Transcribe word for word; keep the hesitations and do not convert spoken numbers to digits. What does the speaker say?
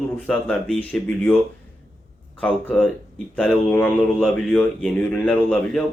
Ruhsatlar değişebiliyor. Kalka iptal olanlar olabiliyor. Yeni ürünler olabiliyor.